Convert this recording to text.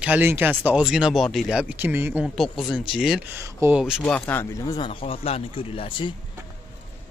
Kalinkasida ozgina bor deyilyapti. 2019-yil. Xo'p, ushbu avtomobilimiz mana holatlarini ko'ringlarchi.